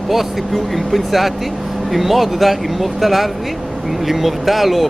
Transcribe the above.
Posti più impensati, in modo da immortalarli, l'immortalo.